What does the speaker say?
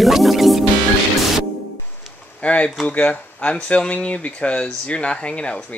Alright, Booga, I'm filming you because you're not hanging out with me.